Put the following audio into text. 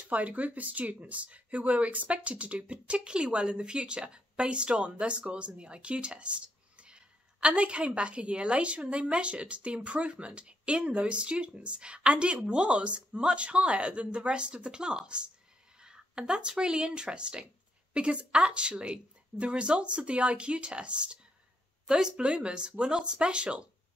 A group of students who were expected to do particularly well in the future based on their scores in the IQ test. And they came back a year later and they measured the improvement in those students, and it was much higher than the rest of the class. And that's really interesting because actually the results of the IQ test, those bloomers were not special.